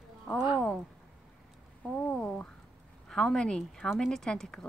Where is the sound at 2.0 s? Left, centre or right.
Centre.